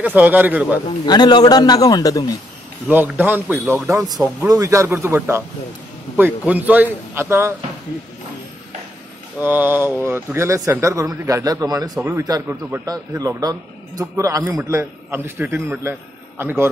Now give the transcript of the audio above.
सहकार्य करपाक. आनी लॉकडावन नाका म्हणटा तुमी? लॉकडावन पळय, लॉकडावन सगळो विचार करचो पडटा. पळय खंयचोय आतां तुगेले सेंटर गव्हर्मेंटची गायडलायन प्रमाणे सगळो विचार करचो पडटा. हे लॉकडावन चूप करून आमी म्हटलें, आमच्या स्टेटीन म्हटलें, आमी.